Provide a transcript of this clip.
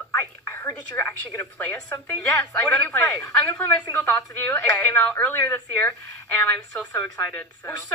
I heard that you're actually going to play us something. Yes, What are you playing? I'm going to play my single Thoughts of You. It came out earlier this year, and I'm still so excited. So. We're so